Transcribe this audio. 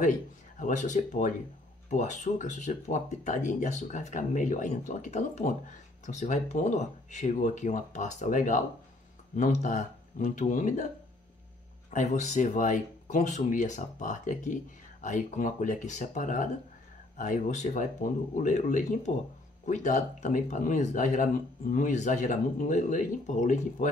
Aí. Agora, se você pode pôr açúcar, se você pôr uma pitadinha de açúcar, vai ficar melhor ainda. Então aqui tá no ponto. Então você vai pondo, ó, chegou aqui uma pasta legal, não tá muito úmida. Aí você vai consumir essa parte aqui, aí com uma colher aqui separada, aí você vai pondo o leite em pó. Cuidado também para não exagerar muito no leite em pó. O leite em pó.